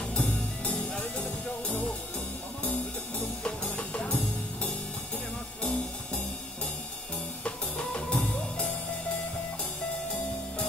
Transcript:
No te escuchaba mucho vos, boludo. ¿Cómo? No te escucho mucho vos. Tiene más.